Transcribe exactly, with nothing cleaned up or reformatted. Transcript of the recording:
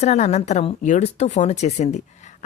అనంతరం ఏడుస్తూ ఫోను చేసింది.